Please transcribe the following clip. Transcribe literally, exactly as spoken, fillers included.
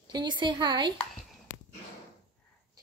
Can you say hi?